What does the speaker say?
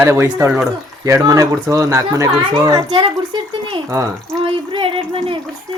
ಅಲ್ಲೇ ವಹಿಸ್ತಾಳೆ ನೋಡು, ಎರಡು ಮನೆ ಗುಡ್ಸು, ನಾಲ್ಕು ಮನೆ ಗುಡ್ಸು. ಅಜ್ಜಾರ ಗುಡ್ಸಿರ್ತೀನಿ. ಇಬ್ರು ಎರಡೆರಡು ಮನೆ ಗುಡ್ಸಿ.